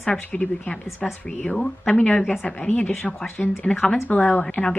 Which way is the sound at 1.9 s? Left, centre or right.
Left.